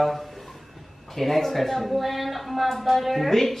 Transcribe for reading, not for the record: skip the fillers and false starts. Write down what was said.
Okay, next question. Blend my butter. Which